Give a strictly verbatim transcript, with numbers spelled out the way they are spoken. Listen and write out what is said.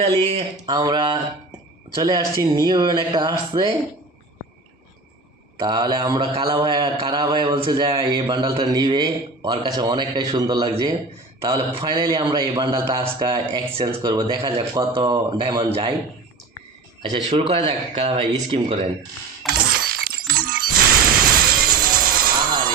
Finally আমরা চলে আসছি, নিউ ইভেন্ট একটা আসছে। তাহলে আমরা কালা ভাই, কারা ভাই বলছে যে এই বান্ডালটা নিবে, ওর কাছে অনেকটাই সুন্দর লাগছে। তাহলে ফাইনালি আমরা এই বান্ডালটা আজকে এক্সচেঞ্জ করবো, দেখা যাক কত ডায়মন্ড যায়। আচ্ছা, শুরু করা যাক। কালা ভাই স্কিম করেন। আহারে।